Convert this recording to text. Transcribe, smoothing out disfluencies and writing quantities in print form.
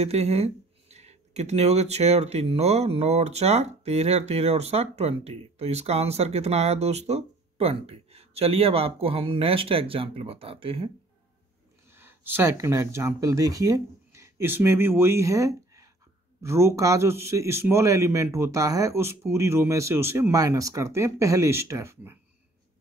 देते हैं। कितने हो गए? 6 और 3 9, 9 और 4 13, 13 और 7 20। तो इसका आंसर कितना आया दोस्तों? 20। चलिए अब आपको हम नेक्स्ट एग्जाम्पल बताते हैं। सेकंड एग्जाम्पल देखिए, इसमें भी वही है, रो का जो स्मॉल एलिमेंट होता है उस पूरी रो में से उसे माइनस करते हैं पहले स्टेप में।